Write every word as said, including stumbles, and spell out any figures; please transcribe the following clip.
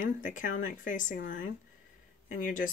The cowl neck facing line, and you're just